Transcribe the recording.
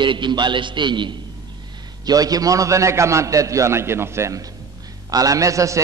Την Παλαιστίνη. Και όχι μόνο δεν έκαναν τέτοιο ανακοινωθέν, αλλά μέσα σε